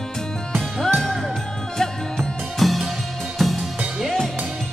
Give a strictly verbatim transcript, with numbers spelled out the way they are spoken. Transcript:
어, 예.